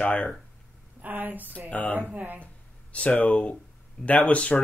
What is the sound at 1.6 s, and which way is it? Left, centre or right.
Speech, left.